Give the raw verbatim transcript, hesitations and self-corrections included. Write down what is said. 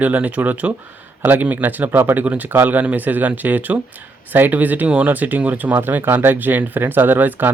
వీడియోలన్నీ చూడొచ్చు. అలాగే మీకు నచ్చిన ప్రాపర్టీ గురించి కాల్ కానీ మెసేజ్ కానీ చేయొచ్చు. Site visiting, owner sitting గురించి మాత్రమే కాంటాక్ట్ చేయండి ఫ్రెండ్స్. అదర్వైజ్.